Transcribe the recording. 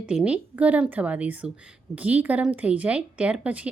તેને ગરમ થવા દઈશું. ઘી ગરમ થઈ જાય ત્યાર પછી.